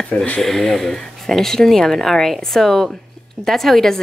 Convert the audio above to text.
Finish it in the oven. Finish it in the oven. All right. So that's how he does the